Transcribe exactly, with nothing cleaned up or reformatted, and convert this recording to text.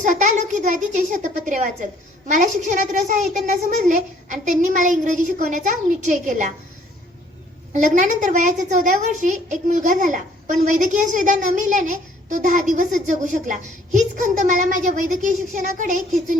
स्वतः लोकहितवादीचे शतपत्रे वाचत. मला शिक्षणात रस आहे त्यांना समजले आणि त्यांनी मला इंग्रजी शिकवण्याचा निश्चय केला. लग्नानंतर वयाच्या चौदाव्या वर्षी एक मुलगा झाला, पण वैद्यकीय सुविधा न मिळाल्याने तो दहा दिवसच जगू शकला. हीच खंत मला माझ्या वैद्यकीय शिक्षणाकडे खेचून.